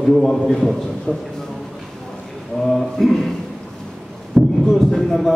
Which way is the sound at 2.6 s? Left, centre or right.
Centre.